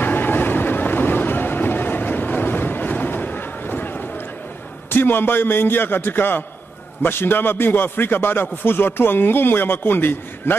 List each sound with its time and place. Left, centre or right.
0.0 s vehicle: left
4.8 s speech: left